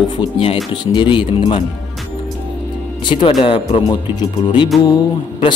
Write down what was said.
GoFoodnya itu sendiri teman-teman. Di situ ada promo 70.000 plus.